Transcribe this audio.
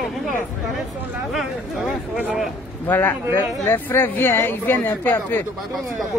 Voilà, les frères viennent, ils viennent un peu à peu.